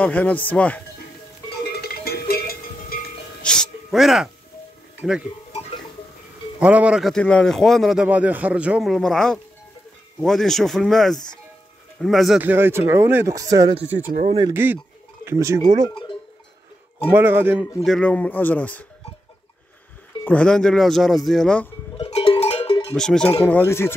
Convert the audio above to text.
بحين هاد الصباح. وينها؟ هناك. على بركة الله الاخوان، راه دابا غادي نخرجهم للمرعى وغادي نشوف المعزات اللي غيتبعوني، دوك السهلات اللي تيتبعوني، القيد كما تيقولوا، هما اللي غادي ندير لهم الاجراس. كل وحده ندير لها الجرس ديالها باش ملي تنكون غادي.